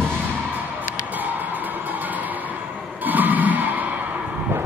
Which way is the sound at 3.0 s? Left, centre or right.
Right.